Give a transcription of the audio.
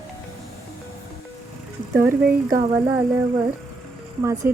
दरवेळी गावाला आल्यावर माझे.